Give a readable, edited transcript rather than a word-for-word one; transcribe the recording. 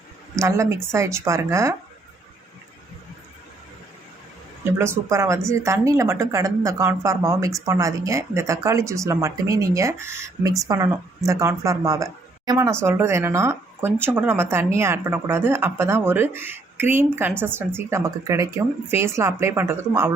நல்லா மிக்ஸ் ஆகிடுச்சு பாருங்கள், எவ்வளோ சூப்பராக வந்துச்சு. தண்ணியில் மட்டும் கடந்து இந்த கார்ன்ஃப்ளவர் மாவை மிக்ஸ் பண்ணாதீங்க. இந்த தக்காளி ஜூஸில் மட்டுமே நீங்கள் மிக்ஸ் பண்ணணும் இந்த கார்ன்ஃப்ளவர் மாவை. முக்கியமாக நான் சொல்கிறது என்னென்னா, கொஞ்சம் கூட நம்ம தண்ணியை ஆட் பண்ணக்கூடாது. அப்போ தான் ஒரு க்ரீம் கன்சிஸ்டன்சி நமக்கு கிடைக்கும். ஃபேஸில் அப்ளை பண்ணுறதுக்கும் அவ்வளோ.